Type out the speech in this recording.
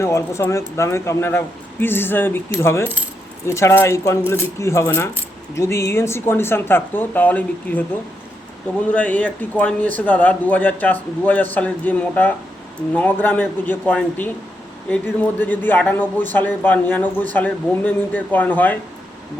অল্প সময় দামে আপনারা পিস হিসাবে বিক্রি হবে, এছাড়া এই কয়েনগুলো বিক্রি হবে না। যদি ইউএনসি কন্ডিশান থাকতো তাহলে বিক্রি হতো। তো বন্ধুরা, এই একটি কয়েন নিয়ে এসে দাদা 2004 2000 সালের যে মোটা 9 গ্রামের যে কয়েনটি, এটির মধ্যে যদি 98 সালের বা 99 সালের বোম্বে মিন্টের কয়েন হয়।